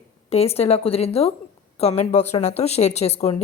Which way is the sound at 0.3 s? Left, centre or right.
Left.